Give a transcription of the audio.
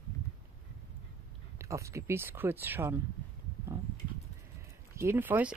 Aufs Gebiss kurz schauen. Ja. Jedenfalls,